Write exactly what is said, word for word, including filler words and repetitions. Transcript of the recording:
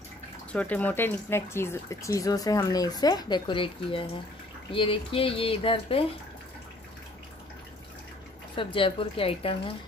छोटे मोटे निक नैक चीज़ चीज़ों से हमने इसे डेकोरेट किया है। ये देखिए, ये इधर पे सब जयपुर के आइटम हैं।